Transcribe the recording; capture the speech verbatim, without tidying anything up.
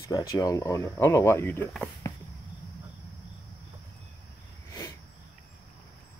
Scratchy on, on her. I don't know why you do.